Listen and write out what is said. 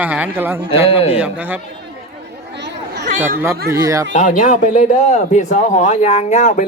หารกำลังจัดระเบียบนะครับ จัดระเบียบ เอาเง่าไปเลยเด้อพี่สอหอยางเง่าไป